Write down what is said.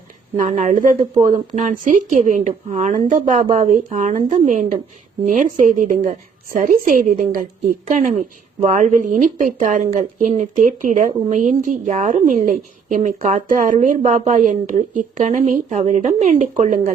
நான் அழுதது போதும், நான் சிரிக்க வேண்டும். ஆனந்த பாபாவே ஆனந்தம் வேண்டும். நேர் செய்திடுங்கள், சரி செய்திடுங்கள். இக்கணமே வாழ்வில் இனிப்பை தாருங்கள். என்னை தேற்றிட உமையின்றி யாரும் இல்லை. எம்மை காத்து அருளீர் பாபா என்று இக்கணமே அவரிடம் வேண்டிக் கொள்ளுங்கள்.